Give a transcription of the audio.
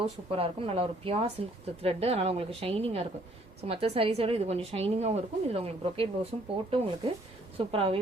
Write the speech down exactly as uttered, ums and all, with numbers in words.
சூப்பராக இருக்கும். நல்லா ஒரு pure silk thread, அதனால் உங்களுக்கு ஷைனிங்காக இருக்கும். ஸோ மற்ற சாரீஸோட இது கொஞ்சம் ஷைனிங்காகவும் இருக்கும். இதில் உங்களுக்கு ப்ரொக்கேட் ப்ளவுஸும் போட்டு உங்களுக்கு சூப்பராகவே.